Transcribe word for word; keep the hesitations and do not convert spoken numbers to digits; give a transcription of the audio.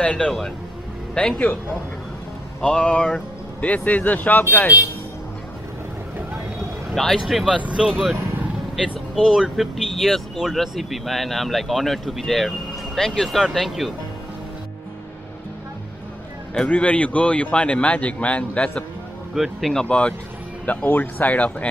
Elder one. Thank you. Or this is the shop, guys. The ice cream was so good. It's old, fifty years old recipe, man. I'm like honored to be there. Thank you, sir. Thank you. Everywhere you go, you find a magic, man. That's a good thing about the old side of